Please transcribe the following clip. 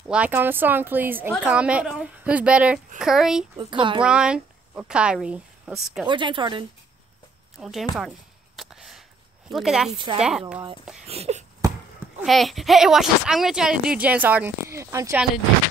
Like on the song, please, and comment who's better, Curry, LeBron, or Kyrie. Let's go. Or James Harden. Or James Harden. Look at that stat. A lot. Hey, watch this. I'm going to try to do James Harden. I'm trying to do.